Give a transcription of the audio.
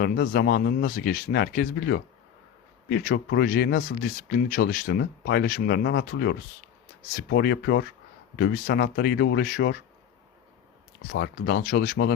Zamanının nasıl geçtiğini herkes biliyor. Birçok projeye nasıl disiplinli çalıştığını paylaşımlarından hatırlıyoruz. Spor yapıyor, dövüş sanatları ile uğraşıyor, farklı dans çalışmalarına